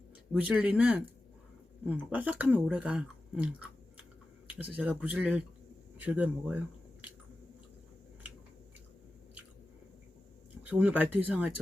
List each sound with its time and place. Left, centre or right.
0.4 s speech: centre
4.5 s speech: centre
10.7 s speech: centre